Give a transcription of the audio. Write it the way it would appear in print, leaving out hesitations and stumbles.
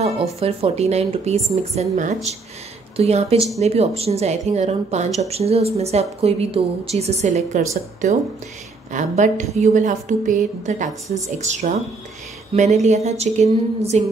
Offer 49 rupees mix and match. तो यहाँ पे जितने भी ऑप्शंस है, I think around 5 options है, उसमें से आप कोई भी 2 चीज़ें सेलेक्ट कर सकते हो, but you will have to pay the taxes extra. मैंने लिया था चिकन।